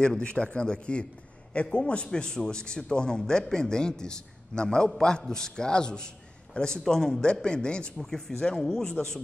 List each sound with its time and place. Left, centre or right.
0.0 s a man's voice: centre
8.1 s a man's voice: centre